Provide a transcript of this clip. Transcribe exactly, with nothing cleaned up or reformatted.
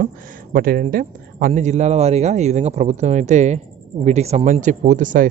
But ఏంటంటే అన్ని జిల్లాల వారీగా ఈ విధంగా ప్రభుత్వం అయితే వీటికి సంబంధించి పూర్తి స్థాయి.